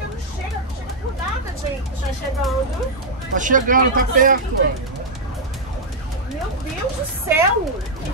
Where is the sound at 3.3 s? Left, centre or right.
Right.